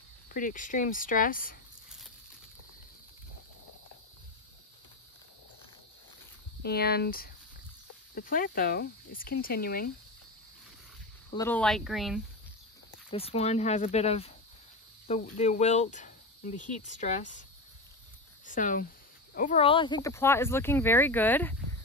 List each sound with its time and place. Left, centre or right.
0.3 s speech: left
6.6 s speech: left
11.3 s speech: centre
13.1 s speech: centre
15.3 s speech: centre